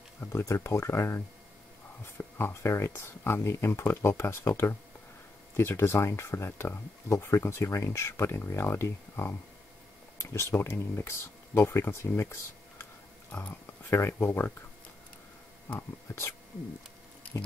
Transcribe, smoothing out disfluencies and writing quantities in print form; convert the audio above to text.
I believe they're powder iron ferrites on the input low-pass filter. These are designed for that low frequency range, but in reality, just about any mix, low frequency mix ferrite will work. It's, you